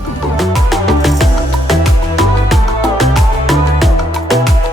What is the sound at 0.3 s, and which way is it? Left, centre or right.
Music, centre.